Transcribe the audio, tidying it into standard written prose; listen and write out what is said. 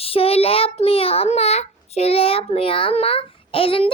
Şöyle yapmıyor ama elinde.